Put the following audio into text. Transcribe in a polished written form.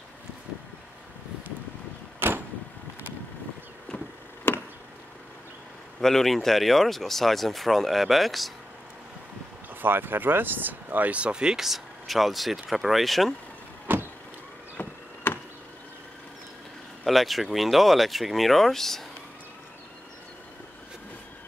Velour interior, it's got sides and front airbags, 5 headrests, ISOFIX, child seat preparation, electric window, electric mirrors.